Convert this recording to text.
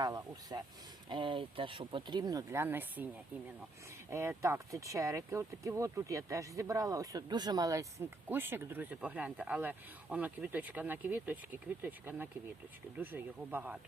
Усе те, що потрібно для насіння іменно. Так, це черики, отакі от, тут я теж зібрала. Ось от дуже малесенький кущик, друзі, погляньте, але воно квіточка на квіточки, квіточка на квіточки. Дуже його багато.